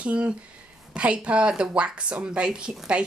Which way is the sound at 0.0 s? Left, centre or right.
Right.